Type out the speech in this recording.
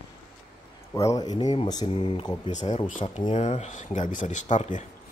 Well, ini mesin kopi saya rusaknya nggak bisa di start ya.